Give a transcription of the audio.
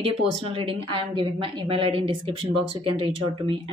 Need a personal reading, I am giving my email ID in description box. You can reach out to me.